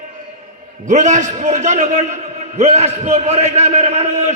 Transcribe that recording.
গুরুদাসপুর জনগণ, গুরুদাসপুর বড়াইগ্রামের মানুষ।